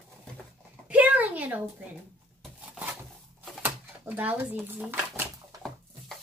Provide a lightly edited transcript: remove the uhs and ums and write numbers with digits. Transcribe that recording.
Peeling it open. Well, that was easy.